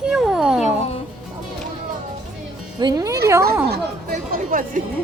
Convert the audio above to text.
귀여워. 웬일이야? 뺑빵바지.